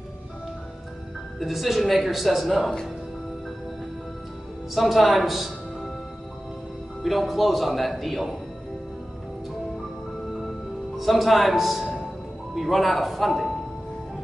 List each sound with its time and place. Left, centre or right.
1.4 s speech: centre
4.7 s a man's voice: centre
7.0 s speech: centre
11.0 s speech: centre